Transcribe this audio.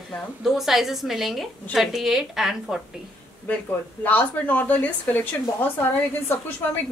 दो साइजेस मिलेंगे, 38 एंड 40। बिल्कुल। Last but not the least, collection बहुत सारा है, लेकिन सब कुछ मैम एक।